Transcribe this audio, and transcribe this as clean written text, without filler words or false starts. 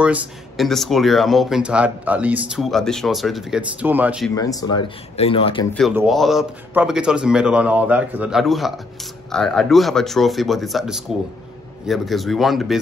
In the school year, I'm hoping to add at least 2 additional certificates to my achievements so that, you know, I can fill the wall up, probably get all this medal and all that, because I do have a trophy, but it's at the school. Yeah, because we won the